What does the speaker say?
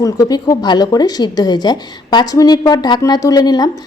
ফুলকপি খুব ভালো করে সিদ্ধ হয়ে যায়। 5 মিনিট পর ঢাকনা তুলে নিলাম।